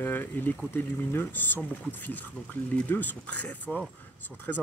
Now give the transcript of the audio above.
Et les côtés lumineux sans beaucoup de filtres. Donc les deux sont très forts, sont très